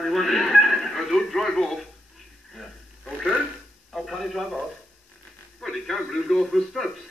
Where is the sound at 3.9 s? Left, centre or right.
Centre.